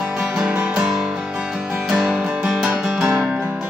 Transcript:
(no speech)